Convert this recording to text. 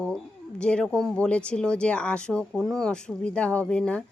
যেরকম বলেছিল যে আসো, কোনো অসুবিধা হবে না।